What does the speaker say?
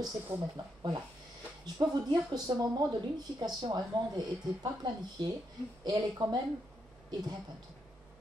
C'est pour maintenant. Voilà. Je peux vous dire que ce moment de l'unification allemande n'était pas planifié et elle est quand même, it happened.